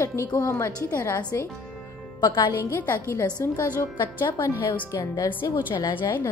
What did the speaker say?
चटनी को हम अच्छी तरह से पका लेंगे ताकि लहसुन का जो कच्चापन है उसके अंदर से वो चला जाए।